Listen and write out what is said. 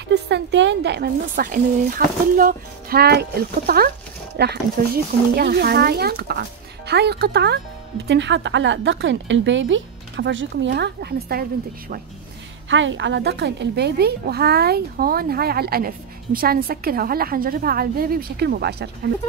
تحت السنتين دائما ننصح انه ينحط له هاي القطعة، راح نفرجيكم إياها حاليا. هاي القطعة بتنحط على ذقن البيبي، حفرجيكم إياها، رح نستعير بنتك شوي. هاي على ذقن البيبي، وهاي هون هاي على الأنف مشان نسكرها، وهلا حنجربها على البيبي بشكل مباشر.